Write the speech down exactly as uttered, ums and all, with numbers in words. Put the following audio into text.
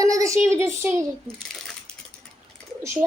Sana da şey videosu çekecektim. Şey.